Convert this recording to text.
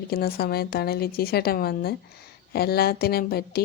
ഇരിക്കുന്ന സമയത്താണ് ലിജി ചേട്ടൻ വന്ന് എല്ലാത്തിനെയും പറ്റി.